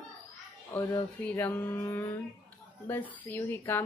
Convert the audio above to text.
और फिर हम बस यूँ ही काम।